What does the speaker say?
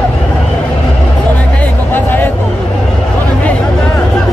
Solo en México pasa esto. Solo en México.